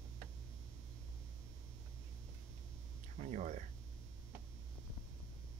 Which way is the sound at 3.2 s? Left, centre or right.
Right.